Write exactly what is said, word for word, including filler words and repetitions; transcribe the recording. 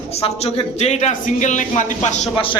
সাপ চোখের যেটা সিঙ্গেল নেক মাদি পাঁচশো পাঁচশো।